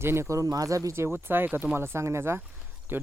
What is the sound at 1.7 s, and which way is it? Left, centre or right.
Speech, right.